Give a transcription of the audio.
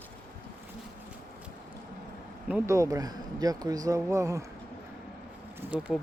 Ну добре, дякую за увагу. До побачення.